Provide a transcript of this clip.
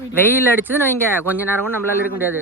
வெயில் அடிச்சதுன்னு வைங்க, கொஞ்ச நேரம் கூட நம்மளால இருக்க முடியாது.